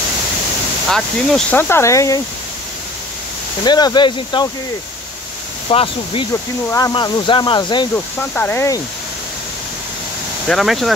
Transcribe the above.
Aqui no Santarém, hein? Primeira vez então que faço vídeo aqui nos armazéns do Santarém. Geralmente nós